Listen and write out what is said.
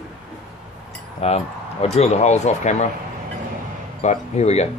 I drilled the holes off camera, but here we go.